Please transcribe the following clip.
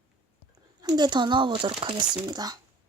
한 개 더 넣어보도록 하겠습니다.